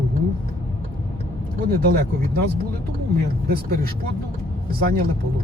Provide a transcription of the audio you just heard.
Вони далеко від нас були, тому ми безперешкодно зайняли положення.